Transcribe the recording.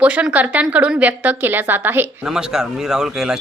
उपोषणकर्त्यांकडून व्यक्त केल्या जात आहे. नमस्कार, मी राहुल कैलास.